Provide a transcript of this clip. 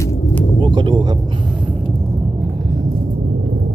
อะโวคาโดครับ